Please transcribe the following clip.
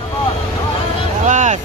Awas.